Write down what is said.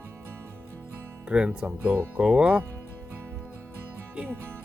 Kręcam dookoła i